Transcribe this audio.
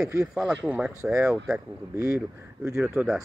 Aqui, fala com o Marcos Cel, o técnico Biro, e o diretor da